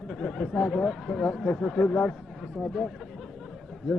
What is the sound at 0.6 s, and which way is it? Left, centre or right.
Speech, centre.